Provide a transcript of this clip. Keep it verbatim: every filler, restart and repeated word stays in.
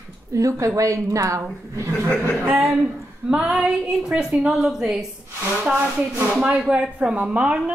Look away now. Um, my interest in all of this started with my work from Amarna.